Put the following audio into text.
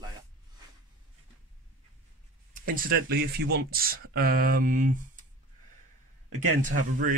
Layer. Incidentally, if you want, again, to have a really